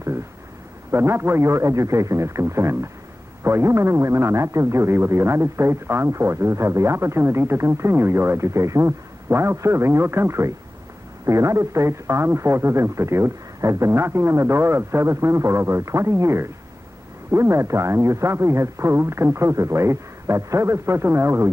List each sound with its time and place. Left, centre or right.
0.9 s a man's voice: right
9.3 s a man's voice: right